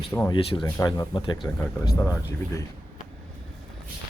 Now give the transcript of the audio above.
Ama yeşil renk aydınlatma tek renk arkadaşlar, RGB değil.